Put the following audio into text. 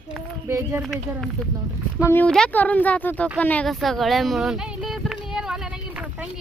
ಬೇಜಾರ್ ಬೇಜಾರ್ ಅನ್ಸುತ್ತೆ ನೋಡ್ರಿ. मग मी उद्या करून जात होतो का नाही का सगळे मिळून? ಇಲ್ಲೇ ಇದ್ರು ನೀ ಏನು ಒಲ್ಲೆ ಅನ್ನಂಗಿಲ್ಲ ತಂಗಿ.